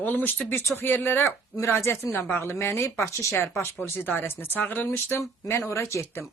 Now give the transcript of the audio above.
Olmuşdu bir çox yerlərə müraciətimlə bağlı məni Bakı şəhər Baş Polis İdarəsinə çağırılmışdım. Mən ora getdim.